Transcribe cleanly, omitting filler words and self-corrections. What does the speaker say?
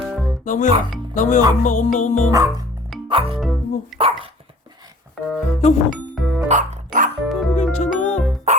나무야, 나무야, 엄마, 엄마, 엄마, 엄마. 엄마. 여보, 여보 괜찮아?